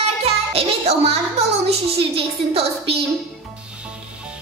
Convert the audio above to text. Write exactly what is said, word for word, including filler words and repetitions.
Derken. Evet, o mavi balonu şişireceksin Tospim.